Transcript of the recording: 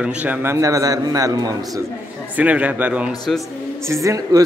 Görmüşəm, mənim nəvələrimin müəllimi olmusunuz, sinif rəhbəri olmusunuz. Sizin öz